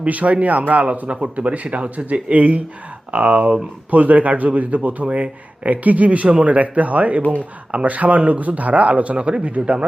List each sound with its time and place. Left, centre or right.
0.0 s speech: right